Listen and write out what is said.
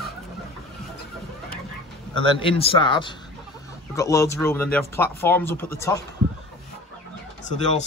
And then inside, they've got loads of room, and then they have platforms up at the top. So they all